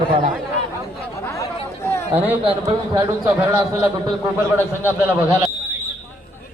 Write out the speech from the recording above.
अनेक अनुभवी खेळाडूंचा भरणा असलेला विठ्ठल कोपरपाडा संघ आपल्याला बघायला.